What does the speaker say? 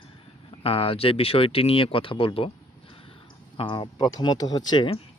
যে বিষয়টি নিয়ে কথা বলবো, প্রথমত হচ্ছে